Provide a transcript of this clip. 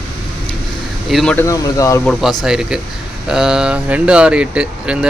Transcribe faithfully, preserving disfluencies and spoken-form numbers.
இது மட்டும்தான் நம்மளுக்கு all board pass ஆகிருக்கு. ரெண்டு ஆறு எட்டு ரெண்டு.